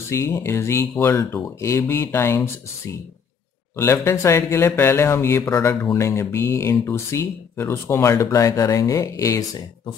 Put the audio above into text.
C is equal to AB times C। तो left hand side के लिए पहले हम ये प्रोडक्ट ढूंढेंगे B into C, फिर उसको मल्टीप्लाई करेंगे A से। तो।